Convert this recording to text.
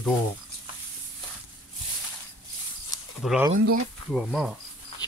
ど、あとラウンドアップはまあ、